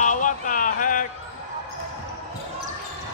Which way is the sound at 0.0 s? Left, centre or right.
Left.